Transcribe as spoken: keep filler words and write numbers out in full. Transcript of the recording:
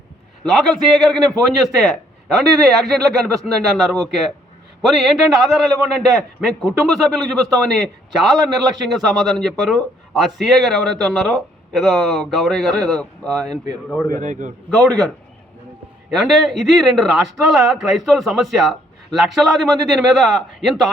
Local CA గారికి నేను phone చేస్తే, ఏమంటే ఇది యాక్సిడెంట్లో కనిపిస్తుందండి అన్నారు. ఓకే, పోనీ ఏంటంటే ఆధారాలు ఇవ్వండి అంటే మేము కుటుంబ సభ్యులకు చూపిస్తామని చాలా నిర్లక్ష్యంగా సమాధానం చెప్పారు. ఆ సీఏ గారు ఎవరైతే ఉన్నారో, ఏదో గౌరయ్య గారు, ఏదో ఆయన పేరు గౌడ్ గారు. ఏమంటే ఇది రెండు రాష్ట్రాల క్రైస్తవుల సమస్య, లక్షలాది మంది దీని మీద ఇంత.